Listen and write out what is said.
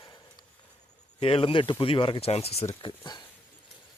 7லேருந்து 8 புதி வரக்கு சான்சஸ் இருக்குது.